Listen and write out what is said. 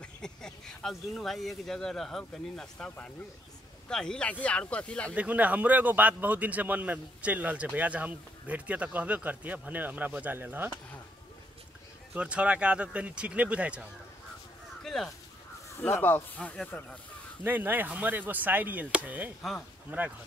अब दुनू भाई एक जगह रहब, कनी नाश्ता पानी तही लागी आर कथी लागी। देखू ने, हमरो एगो बात बहुत दिन से मन में चलि रहल छै भैया, जे हम भेटतियै तऽ कहबे करतियै, भने हमरा बजा लेल। तोहर छौड़ा के आदत कनी ठीक नहि बुझाइ छै हमरा। केला? ल बाउ। हाँ, एतऽ धर। नहीं नहीं, हमर एगो साइड आयल छै। हाँ। हमरा घर।